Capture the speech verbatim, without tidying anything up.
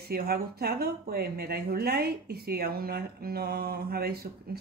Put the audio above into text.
Si os ha gustado, pues me dais un like y si aún no, no os habéis